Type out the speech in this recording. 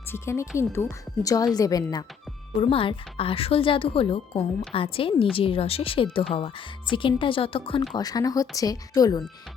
চিকেনে কিন্তু জল দেবেন না। কোরমার আসল জাদু হলো কম আঁচে নিজের রসে সেদ্ধ হওয়া। চিকেনটা যতক্ষণ কষানো হচ্ছে, চলুন।